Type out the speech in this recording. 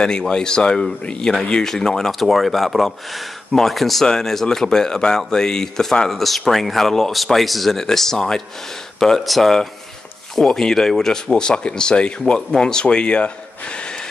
Anyway, so you know, usually not enough to worry about. But my concern is a little bit about the fact that the spring had a lot of spaces in it this side. But what can you do? We'll suck it and see. Once we